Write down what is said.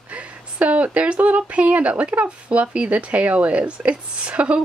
So there's a little panda. Look at how fluffy the tail is. It's so